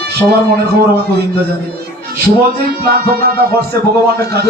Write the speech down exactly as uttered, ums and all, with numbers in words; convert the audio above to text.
সবার মনের খবর আমার গোবিন্দ জানে। সুবল যেই প্ল্যান প্রোগ্রামটা করছে, ভগবানের কাজে।